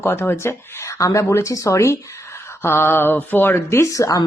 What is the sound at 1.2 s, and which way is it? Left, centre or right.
Speech, left.